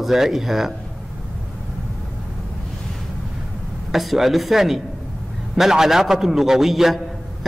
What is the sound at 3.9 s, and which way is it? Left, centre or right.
A man's voice, centre.